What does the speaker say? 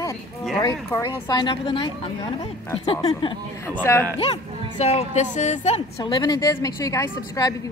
Yeah. Corey has signed up for the night. I'm going to bed. That's awesome. I love that. Yeah. So this is them. So Living in Diz. Make sure you guys subscribe if you